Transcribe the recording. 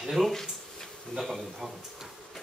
제대로 문답 감독도 하고.